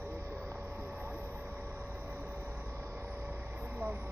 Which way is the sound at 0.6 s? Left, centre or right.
Right.